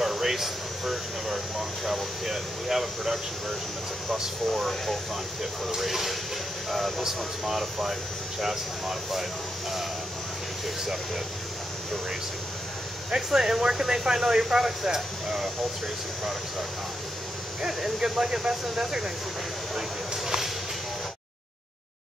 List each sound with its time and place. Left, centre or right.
0.0 s speech: centre
4.5 s speech: centre
13.4 s speech: centre
17.6 s speech: centre
18.2 s speech: centre